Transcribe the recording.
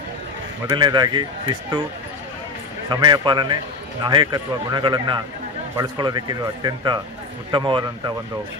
ಮೊದಲನೇದಾಗಿ ಶಿಸ್ತು, ಸಮಯ ಪಾಲನೆ, ನಾಯಕತ್ವ ಗುಣಗಳನ್ನು ಬಳಸ್ಕೊಳ್ಳೋದಕ್ಕೆ ಇದು ಅತ್ಯಂತ ಉತ್ತಮವಾದಂಥ ಒಂದು.